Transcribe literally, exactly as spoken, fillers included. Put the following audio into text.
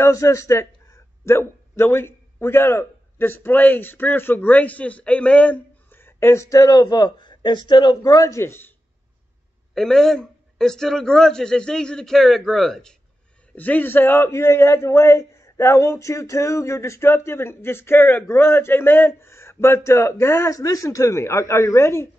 Tells us that that, that we, we gotta display spiritual graces, amen, instead of, uh, instead of grudges. Amen? Instead of grudges. It's easy to carry a grudge. It's easy to say, oh, you ain't acting the way that I want you to. You're destructive, and just carry a grudge, amen? But, uh, guys, listen to me. Are, are you ready?